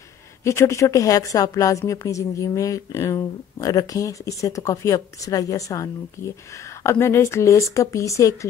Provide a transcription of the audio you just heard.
ये छोटे छोटे हैक्स आप लाजमी अपनी ज़िंदगी में रखें, इससे तो काफ़ी अब सिलाई आसान होगी है। अब मैंने इस लेस का पीस एक।